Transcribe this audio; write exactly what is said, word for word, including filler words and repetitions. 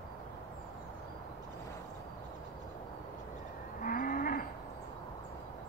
(no speech)